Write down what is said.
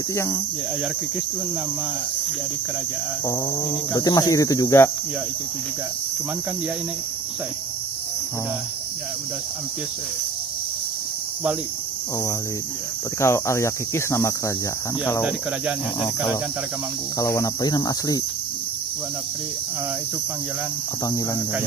Itu yang Ya, Ayar Kikis itu nama dari kerajaan. Ini kan Oh, berarti masih itu juga. Ya, itu juga. Cuman kan dia ini saya udah ya udah hampir wali. Oh, wali. Ya. Berarti kalau Arya Kikis nama kerajaan, kalau ya, dari kerajaan ya, dari kerajaan Talaga Manggung. Kalau Wanapri nama asli. Wanapri itu panggilan. Oh, panggilan. Kayak.